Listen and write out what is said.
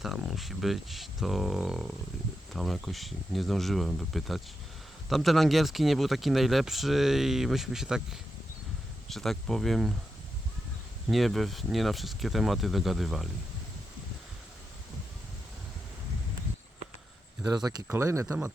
Tam musi być, to tam jakoś nie zdążyłem wypytać. Tamten angielski nie był taki najlepszy i myśmy się tak, że tak powiem, nie na wszystkie tematy dogadywali. I teraz taki kolejny temat.